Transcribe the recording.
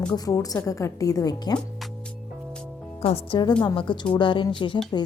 നമുക്ക് ഫ്രൂട്ട്സൊക്കെ കട്ട് ചെയ്ത് വയ്ക്കാം. കസ്റ്റേർഡ് നമുക്ക് ചൂടാറിയതിന് ശേഷം.